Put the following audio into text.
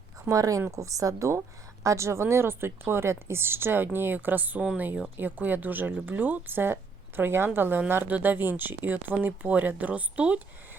Хмаринку в саду, адже вони ростуть поряд із ще однією красунею, яку я дуже люблю, це троянда Леонардо да Вінчі. І от вони поряд ростуть.